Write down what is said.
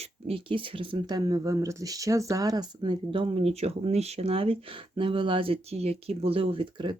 Якісь хризантеми вимерзли. Ще зараз невідомо нічого. Вони ще навіть не вилазять, ті, які були у відкритому.